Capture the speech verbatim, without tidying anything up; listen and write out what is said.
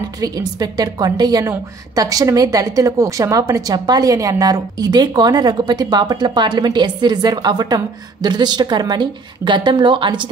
Sanitary inspector కొండయ్యను తక్షణమే దళితులకు క్షమాపణ చెప్పాలి అని అన్నారు. ఇదే కోన Raghupathi Bapatla parliament SC reserve అవ్వటం దురదృష్టకరమని, గతంలో అనుచిత